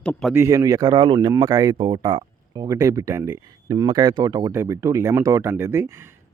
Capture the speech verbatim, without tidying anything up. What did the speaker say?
పదిహేను ఎకరాలు నిమ్మకాయ తోట ఒకటే బిట్టండి. నిమ్మకాయ తోట ఒకటే బిట్టు, లెమన్ తోట అండి ఇది.